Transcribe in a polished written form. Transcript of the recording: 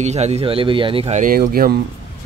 की शादी से पहले बिरयानी खा रहे हैं क्योंकि हम।